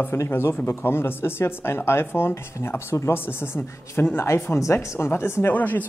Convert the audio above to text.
Dafür nicht mehr so viel bekommen. Das ist jetzt ein iPhone. Ich bin ja absolut lost. Ist das ein, ich finde ein iPhone 6 und was ist denn der Unterschied?